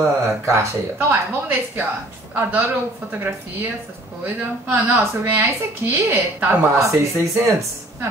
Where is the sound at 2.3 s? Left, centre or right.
Right.